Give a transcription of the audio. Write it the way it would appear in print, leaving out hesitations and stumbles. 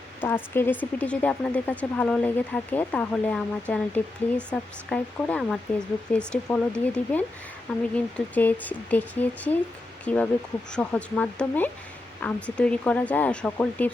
তো আজকের রেসিপিটি যদি আপনাদের কাছে ভালো লেগে থাকে তাহলে আমার চ্যানেলটি প্লিজ সাবস্ক্রাইব করে আমার ফেসবুক পেজটি ফলো দিয়ে দিবেন। আমি কিন্তু দেখিয়েছি কিভাবে খুব সহজ মাধ্যমে আমসি তৈরি করা যায় আর সকল টিপস।